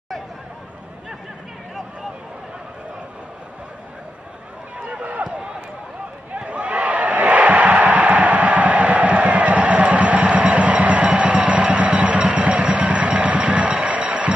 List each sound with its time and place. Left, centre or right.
4.8 s run: right
5.2 s run: right
6.3 s a sound: right